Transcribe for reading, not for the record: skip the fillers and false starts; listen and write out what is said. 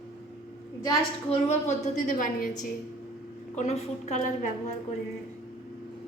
Just ঘরোয়া পদ্ধতিতে বানিয়েছি, কোনো ফুড কালার ব্যবহার করিনি।